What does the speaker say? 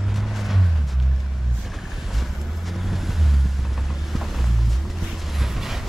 (no speech)